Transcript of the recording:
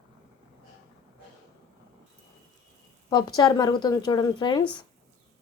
పప్పుచారు మరుగుతుంది చూడండి ఫ్రెండ్స్.